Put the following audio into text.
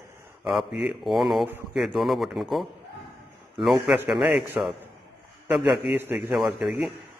आप ये on off के दोनों बटन को लॉन्ग प्रेस करना है एक साथ, तब जाके ये इस तरीके से आवाज़ करेगी।